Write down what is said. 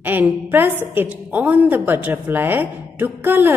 and press it on the butterfly to color.